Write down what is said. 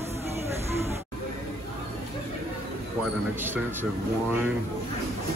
Quite an extensive wine.